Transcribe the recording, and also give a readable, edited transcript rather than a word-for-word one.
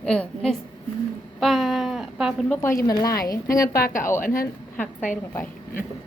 เออ ให้ ป้าเพิ่นบอกว่าอย่ามันหลาย ถ้างั้นป้าก็เอาอันนั้นผักใส่ลงไป